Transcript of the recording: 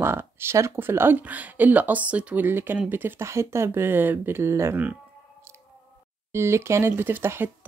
شاركوا في الأجر، اللي قصت واللي كانت بتفتح حتة اللي كانت بتفتح حتة.